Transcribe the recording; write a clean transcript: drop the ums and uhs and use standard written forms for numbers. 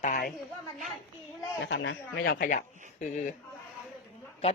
ตาย นะครับนะ ไม่ยอมขยับคือ ก็